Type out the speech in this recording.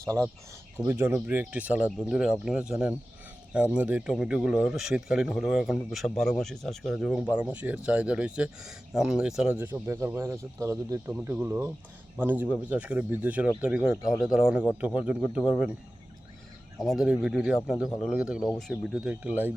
সালাদ খুবই জনপ্রিয় একটি সালাদ। বন্ধুরা, আপনারা জানেন আপনাদের এই টমেটোগুলোর শীতকালীন হলেও এখন সব 12 মাসই চাষ করা যায় এবং 12 মাসই এর চাহিদা রয়েছে। এছাড়া যেসব বেকার ভাইয়েরা আছেন তারা যদি এই টমেটোগুলো বাণিজ্যিকভাবে চাষ করে বিদেশে রপ্তানি করেন তাহলে তারা অনেক অর্থ উপার্জন করতে পারবেন। আমাদের এই ভিডিওটি আপনাদের ভালো লেগে থাকলে অবশ্যই ভিডিওতে একটি লাইক।